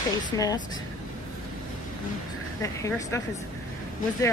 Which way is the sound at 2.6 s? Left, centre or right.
Centre.